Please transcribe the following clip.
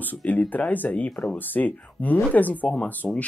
Ele traz aí para você muitas informações.